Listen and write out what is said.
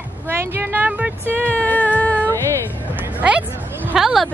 Reindeer number 2. It's hella